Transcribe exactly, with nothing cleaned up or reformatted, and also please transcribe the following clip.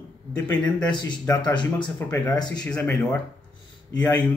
Dependendo da, da Tagima que você for pegar, S X é melhor. E aí